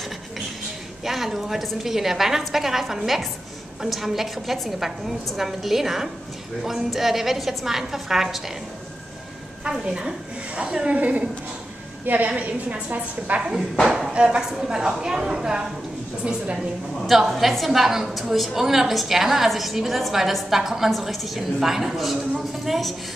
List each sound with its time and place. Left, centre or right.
1.0 s a woman's voice: centre
9.7 s a woman's voice: centre
12.3 s a woman's voice: right
13.4 s a woman's voice: centre
14.1 s a woman's voice: right
17.0 s a woman's voice: centre